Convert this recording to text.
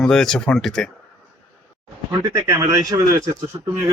রয়েছে ফোনটিতে। ফোনটিতে ক্যামেরা হিসেবে রয়েছে 64।